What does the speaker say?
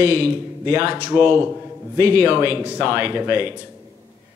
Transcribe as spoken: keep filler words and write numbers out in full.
The actual videoing side of it.